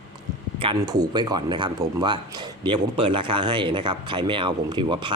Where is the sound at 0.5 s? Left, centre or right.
Centre.